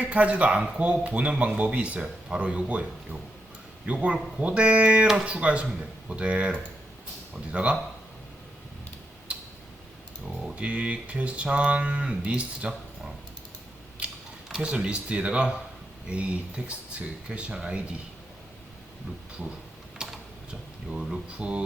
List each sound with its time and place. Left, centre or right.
0.0 s speech: right
3.8 s speech: right
10.4 s speech: right
14.6 s speech: right
20.0 s typing: centre
20.5 s speech: centre